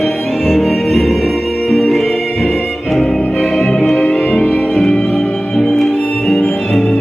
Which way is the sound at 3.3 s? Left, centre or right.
Centre.